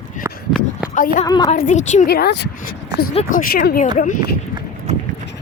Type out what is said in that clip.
Ayağım ağrıdığı için biraz hızlı koşamıyorum.